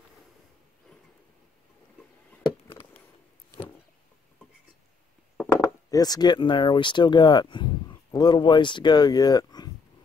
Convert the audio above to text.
It's getting there. We still got a little ways to go yet.